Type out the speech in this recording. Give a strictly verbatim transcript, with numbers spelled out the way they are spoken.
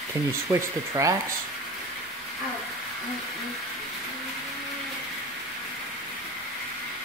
Can you switch the tracks? Oh.